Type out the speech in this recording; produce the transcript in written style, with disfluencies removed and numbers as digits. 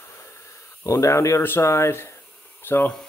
Going down the other side. So.